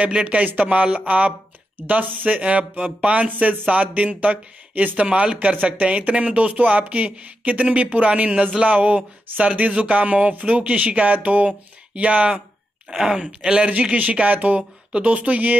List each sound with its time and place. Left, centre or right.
0.0 s speech: right
5.0 s speech: right
5.5 s speech: right
9.6 s speech: right
12.9 s speech: centre
13.2 s speech: right